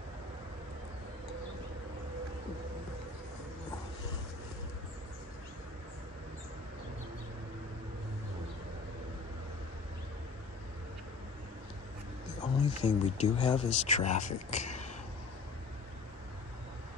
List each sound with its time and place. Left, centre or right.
12.6 s speech: centre